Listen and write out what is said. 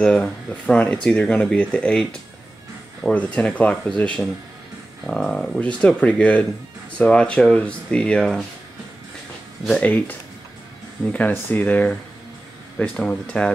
The front, it's either going to be at the 8 or the 10 o'clock position, which is still pretty good. So I chose the 8, and you kind of see there based on where the tab.